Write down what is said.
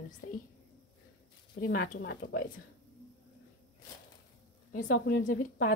हेर्नुहोस् त, पुरै माटो माटो भएछ। यो सकुलेन्ट चाहिँ फेरि।